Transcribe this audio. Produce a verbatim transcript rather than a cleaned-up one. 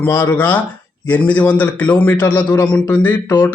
సుమారుగా ఎనిమిది వందల కిలోమీటర్ల దూరం ఉంటుంది. టోటల్.